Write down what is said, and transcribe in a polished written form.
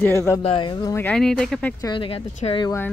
Sometimes I'm like, I need to take a picture. They got the cherry one.